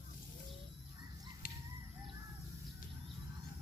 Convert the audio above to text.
(no speech)